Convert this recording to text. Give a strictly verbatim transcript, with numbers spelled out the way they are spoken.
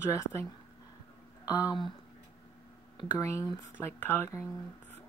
Dressing, um, greens, like collard greens.